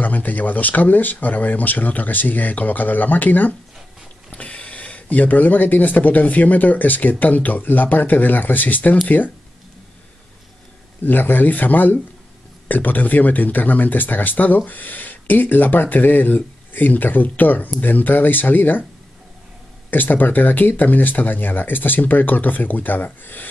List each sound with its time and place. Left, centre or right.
0.0 s speech: left
4.3 s speech: left
11.1 s speech: left
19.9 s speech: left